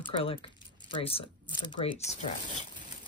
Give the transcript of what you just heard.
Acrylic bracelet with a great stretch.